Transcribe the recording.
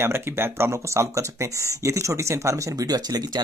Camera की back problem को solve कर सकते हैं। ये थी छोटी सी इन्फॉर्मेशन, वीडियो अच्छी लगी।